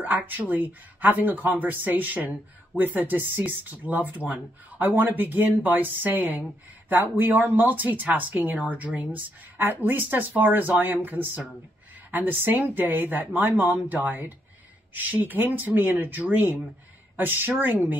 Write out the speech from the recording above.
Actually having a conversation with a deceased loved one. I want to begin by saying that we are multitasking in our dreams, at least as far as I am concerned. And the same day that my mom died, she came to me in a dream, assuring me.